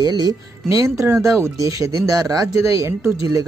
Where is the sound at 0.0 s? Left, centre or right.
Right.